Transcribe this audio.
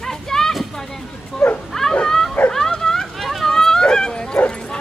Over! Over! Come on!